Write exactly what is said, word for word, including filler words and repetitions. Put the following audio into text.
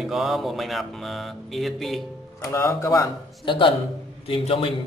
Mình có một mạch nạp i ét pê. Sau đó các bạn sẽ cần tìm cho mình.